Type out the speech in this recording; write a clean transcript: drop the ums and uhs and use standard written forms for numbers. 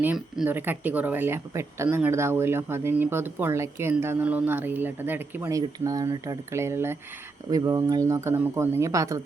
എന്താ പറയുക, കട്ടി കുറവല്ലേ, അപ്പോൾ പെട്ടെന്ന് ഇങ്ങോട്ട് ഇതാവുമല്ലോ. അപ്പോൾ അത് ഇനിയിപ്പോൾ അത് പൊള്ളയ്ക്കോ എന്താണെന്നുള്ളതൊന്നും അറിയില്ല കേട്ടോ. അത് ഇടയ്ക്ക് പണി കിട്ടുന്നതാണ് കേട്ടോ. അടുക്കളയിലുള്ള വിഭവങ്ങളിൽ നിന്നൊക്കെ നമുക്ക് ഒന്നെങ്കിൽ പാത്രത്തിൽ.